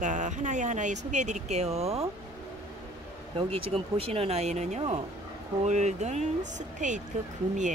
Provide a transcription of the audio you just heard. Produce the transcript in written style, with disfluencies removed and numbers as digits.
하나에 하나에 소개해 드릴게요. 여기 지금 보시는 아이는요, 골든 스테이트 금이에요.